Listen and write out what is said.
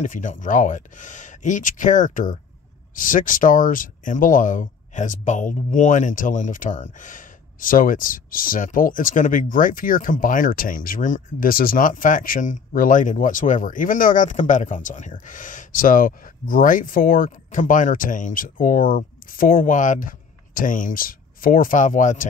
If you don't draw it, each character 6 stars and below has bold 1 until end of turn. So it's simple. It's going to be great for your combiner teams. This is not faction related whatsoever, even though I got the Combaticons on here. So great for combiner teams or 4 wide teams, 4 or 5 wide teams.